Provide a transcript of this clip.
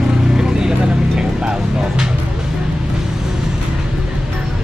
เป๊ปซี่แล้วก็น้ำแข็งเปล่าสองครับ